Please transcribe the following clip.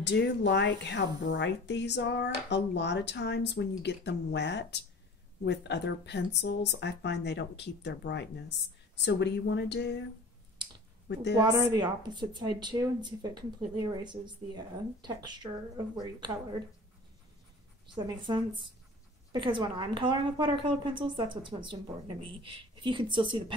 Do like how bright these are. A lot of times when you get them wet with other pencils, I find they don't keep their brightness. So what do you want to do with this? Water the opposite side too and see if it completely erases the texture of where you colored. Does that make sense? Because when I'm coloring with watercolor pencils, that's what's most important to me. If you can still see the